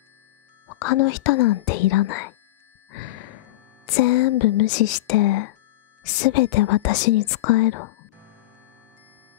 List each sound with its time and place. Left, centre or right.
0.7 s speech: left